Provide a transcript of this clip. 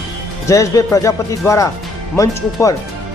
જયેશભાઈ પ્રજાપતિ દ્વારા મંચ ઉપર.